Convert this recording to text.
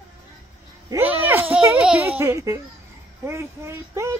Hey, hey, baby.